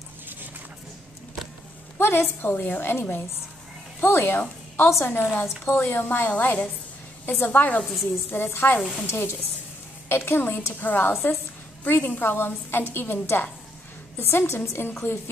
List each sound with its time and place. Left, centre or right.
2.0 s a woman's voice: left
7.8 s speech: centre
8.5 s a woman's voice: left